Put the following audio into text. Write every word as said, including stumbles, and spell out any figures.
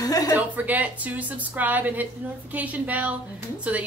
Don't forget to subscribe and hit the notification bell Mm-hmm. so that you